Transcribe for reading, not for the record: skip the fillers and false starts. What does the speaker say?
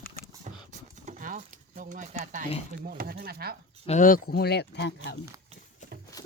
เอาลงหน่อยกาตายเป็นหมดทั้งหน้าเท้า เออ กูฮู้แล้วทางเขา